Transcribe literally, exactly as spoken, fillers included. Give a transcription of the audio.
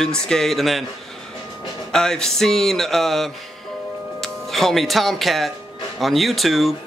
Skate, and then I've seen uh, homie Tomcat on YouTube.